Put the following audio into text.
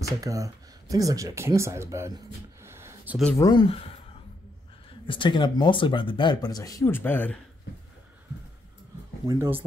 It's like a, I think it's actually a king size bed. So this room is taken up mostly by the bed, but it's a huge bed. Windows.